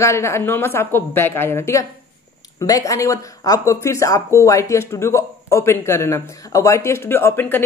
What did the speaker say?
लेना, नॉर्मल से आपको बैक आ जाना, ठीक है। बैक आने के बाद आपको फिर से आपको YT studio को ओपन कर लेना। और YT studio open करने।